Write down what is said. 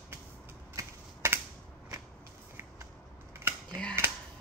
Yeah.